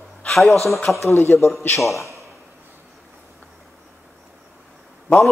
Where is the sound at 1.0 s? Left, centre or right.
Left.